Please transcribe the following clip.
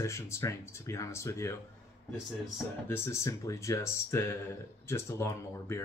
Session strength, to be honest with you. This is simply just a lawnmower beer.